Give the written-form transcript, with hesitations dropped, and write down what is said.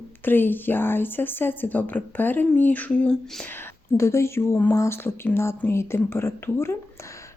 3 яйця, все це добре перемішую, додаю масло кімнатної температури.